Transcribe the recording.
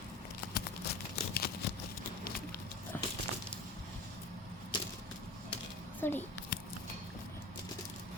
Sorry.